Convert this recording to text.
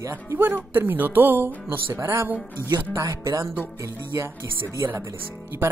Y bueno, terminó todo, nos separamos y yo estaba esperando el día que se diera la teleserie. Y para